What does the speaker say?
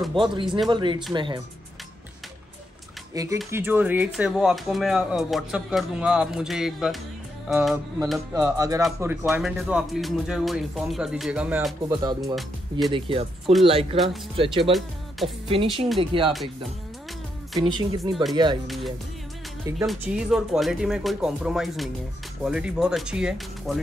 बहुत reasonable rates में है। एक एक की जो रेट्स है वो आपको मैं व्हाट्सअप कर दूंगा। आप मुझे एक बार मतलब अगर आपको रिक्वायरमेंट है तो आप प्लीज़ मुझे वो इन्फॉर्म कर दीजिएगा, मैं आपको बता दूंगा। ये देखिए आप, full Lycra stretchable और फिनिशिंग देखिए आप, एकदम फिनिशिंग कितनी बढ़िया आई हुई है। एकदम चीज़ और क्वालिटी में कोई कॉम्प्रोमाइज़ नहीं है, क्वालिटी बहुत अच्छी है। क्वालिटी।